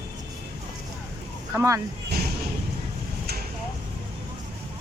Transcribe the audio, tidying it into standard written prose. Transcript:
Come on.